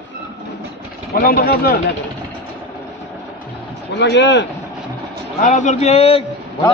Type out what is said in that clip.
बोला, बोला, घे. 1800 रुपये एक.